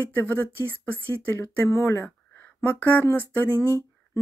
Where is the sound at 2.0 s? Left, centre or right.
Left.